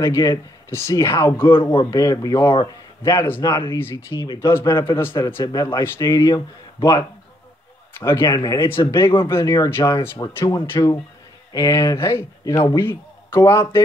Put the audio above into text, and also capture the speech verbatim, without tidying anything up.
To get to see how good or bad we are. That is not an easy team. It does benefit us that it's at MetLife Stadium. But, again, man, it's a big one for the New York Giants. We're two and two. And, hey, you know, we go out there.